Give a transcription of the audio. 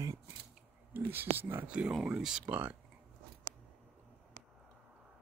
This is not the only spot.